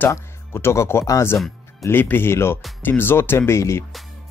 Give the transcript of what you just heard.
Kutoka kwa Azam. Lipi hilo? Timu zote mbili.